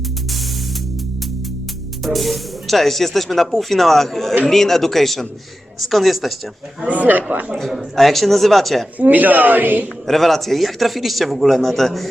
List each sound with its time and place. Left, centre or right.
2.0 s speech: centre
6.8 s speech: right
7.5 s speech: centre
9.0 s speech: right
10.1 s speech: centre